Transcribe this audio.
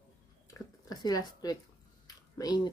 Kasi last week, mainit.